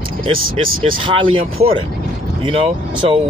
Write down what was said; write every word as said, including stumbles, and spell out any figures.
It's, it's, it's highly important, you know? So.